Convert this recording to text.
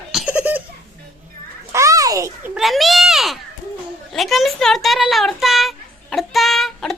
ಬ್ರಹ್ಮಿ, ರೇಖಾ miss ನೋಡ್ತಾರಲ್ಲ, ಹೊಡ್ತಾ ಹೊಡ್ತಾ.